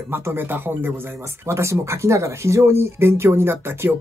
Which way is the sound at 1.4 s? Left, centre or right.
Right.